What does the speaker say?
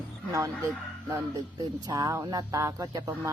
นอนดึก นอนดึกตื่นเช้า หน้าตาก็จะประมาณ